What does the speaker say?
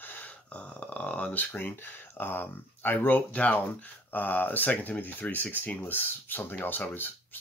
On the screen. I wrote down 2 Timothy 3:16 was something else I was